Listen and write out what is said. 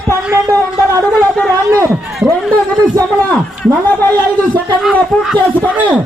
1200 అడుగుల దూరాన్ని 2 నిమిషముల 45 సెకండ్ల పూర్తి చేసుకుని.